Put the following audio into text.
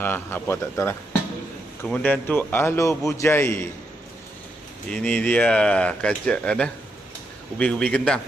Apa tak tahu lah. Kemudian tu alo bujai. Ini dia kacang ada ubi-ubi kentang.